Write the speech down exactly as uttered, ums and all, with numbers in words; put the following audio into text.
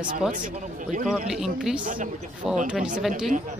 Sports will probably increase for twenty seventeen.